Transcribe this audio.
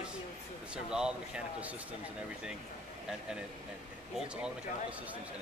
It serves all the mechanical systems and everything, and it holds all the mechanical systems and